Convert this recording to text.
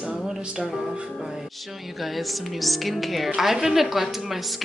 So I want to start off by showing you guys some new skincare. I've been neglecting my skin.